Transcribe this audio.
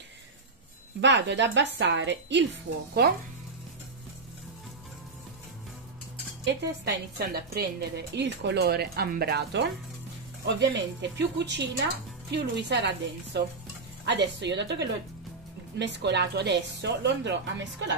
Vado ad abbassare il fuoco. Vedete, sta iniziando a prendere il colore ambrato. Ovviamente più cucina, più lui sarà denso. Adesso io, dato che l'ho mescolato adesso, lo andrò a mescolare.